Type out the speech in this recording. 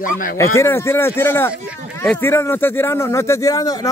Estírala, estírala, estírala. Estírala, no estés tirando, no estés tirando. No.